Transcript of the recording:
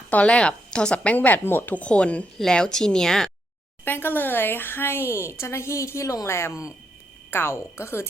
ตอนแรกอะโทรศัพท์แป้งแบตหมดทุกคนแล้วทีเนี้ย แป้งก็เลยให้เจ้าหน้าที่ที่โรงแรม เก่าก็คือ